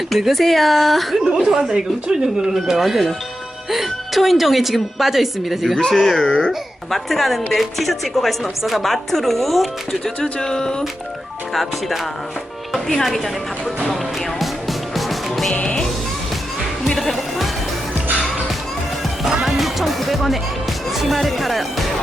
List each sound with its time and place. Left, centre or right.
0.1 s a woman's voice: centre
1.2 s a woman's voice: centre
5.7 s a woman's voice: centre
10.4 s speech: centre
11.5 s a woman's voice: centre
13.8 s music: centre
15.6 s speech: centre
16.8 s music: centre
19.2 s music: centre
20.9 s speech: centre